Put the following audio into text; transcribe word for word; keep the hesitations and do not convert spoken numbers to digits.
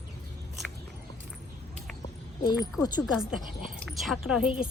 এই কচু গাছ দেখেন ঝাঁকড়া হয়ে গেছে।